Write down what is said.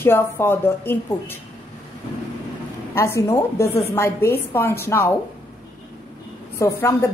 Here for the input. As you know, this is my base point now. So from the